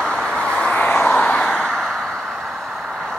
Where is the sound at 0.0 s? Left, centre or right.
Centre.